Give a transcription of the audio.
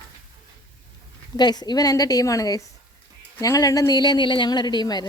Guys, ഇവൻ എന്റെ ടീമാണ് ഗൈസ്. ഞങ്ങൾ രണ്ടും നീലേ നീല, ഞങ്ങളൊരു ടീമായിരുന്നു.